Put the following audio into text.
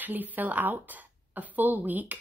Actually fill out a full week.